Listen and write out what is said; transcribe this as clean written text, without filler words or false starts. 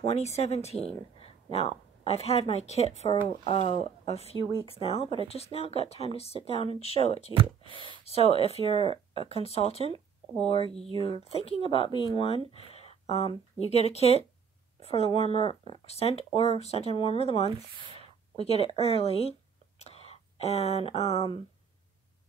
2017. Now, I've had my kit for a few weeks now, but I just now got time to sit down and show it to you. So if you're a consultant or you're thinking about being one, you get a kit for the warmer scent or scent and warmer of the month. We get it early, and